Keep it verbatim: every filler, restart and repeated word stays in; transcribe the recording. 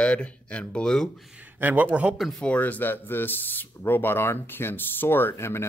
Red and blue. And what we're hoping for is that this robot arm can sort M and